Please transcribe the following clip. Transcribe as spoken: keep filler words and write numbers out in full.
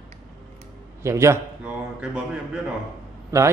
Hiểu chưa? Rồi, cái bấm thì em biết rồi. Đấy.